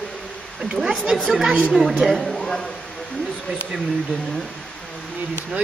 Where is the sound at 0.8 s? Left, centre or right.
Centre.